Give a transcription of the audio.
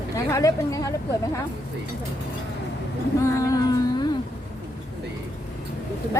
นะคะเล็บเป็นไงคะเล็บสวยไหมคะ สี่ อื้อหือ สี่